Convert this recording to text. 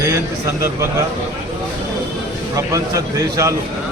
జయంతి సందర్భంగా ప్రపంచ దేశాలు.